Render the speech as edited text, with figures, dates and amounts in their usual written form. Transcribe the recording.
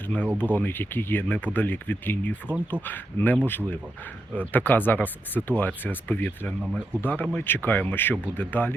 Оборони, які є неподалік від лінії фронту, неможливо. Така зараз ситуація з повітряними ударами. Чекаємо, що буде далі.